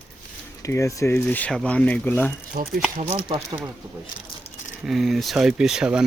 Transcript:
ঠিক আছে, এই যে সাবান এগুলা। 6 পিস সাবান 5 টাকা 75 পয়সা। 6 পিস সাবান।